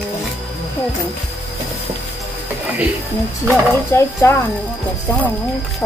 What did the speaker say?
Nws tsis yog ua ib tsob ib tsob, nws ua kom xyoob los nws.